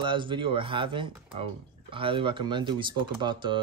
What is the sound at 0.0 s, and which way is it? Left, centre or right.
Speech, centre.